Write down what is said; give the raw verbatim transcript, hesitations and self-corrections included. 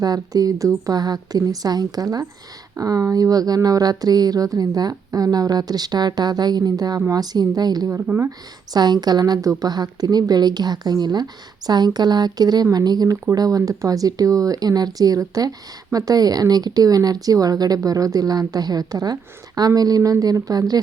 ಆರತಿ ಧೂಪ ಹಾಕ್ತೀನಿ ಸಾಯಂಕಾಲ. ಇವಾಗ ನವರಾತ್ರಿ ಇರೋದ್ರಿಂದ, ನವರಾತ್ರಿ ಸ್ಟಾರ್ಟ್ ಆದಾಗಿನಿಂದ ಅಮಾವಾಸ್ಯೆಯಿಂದ ಇಲ್ಲಿವರೆಗೂ ಸಾಯಂಕಾಲನ ಧೂಪ ಹಾಕ್ತೀನಿ, ಬೆಳಗ್ಗೆ ಹಾಕೋಂಗಿಲ್ಲ. ಸಾಯಂಕಾಲ ಹಾಕಿದರೆ ಮನೆಗೂ ಕೂಡ ಒಂದು ಪಾಸಿಟಿವ್ ಎನರ್ಜಿ ಇರುತ್ತೆ ಮತ್ತು ನೆಗೆಟಿವ್ ಎನರ್ಜಿ ಒಳಗಡೆ ಬರೋದಿಲ್ಲ ಅಂತ ಹೇಳ್ತಾರೆ. ಆಮೇಲೆ ಇನ್ನೊಂದು ಏನಪ್ಪ ಅಂದರೆ.